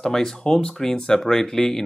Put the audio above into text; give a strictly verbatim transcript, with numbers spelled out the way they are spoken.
Customize home screen separately in